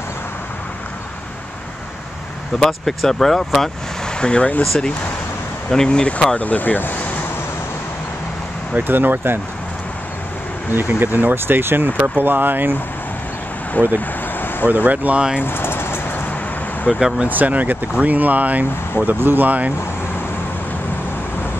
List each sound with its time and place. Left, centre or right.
2.6 s speech: centre
4.2 s speech: centre
5.9 s speech: centre
8.7 s speech: right
10.7 s speech: right
13.8 s speech: left
14.7 s speech: right
15.4 s vehicle: left
16.9 s speech: centre
17.3 s speech: right